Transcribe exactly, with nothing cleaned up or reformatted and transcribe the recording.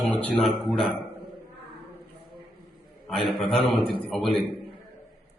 వచ్చినా కూడా ఆయన ప్రధానమంత్రి అవ్వలేదు.